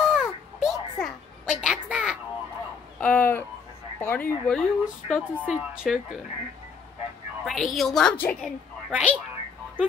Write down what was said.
Pizza. Wait, that's not. Bonnie, what are you about to say chicken? Freddy, you love chicken, right?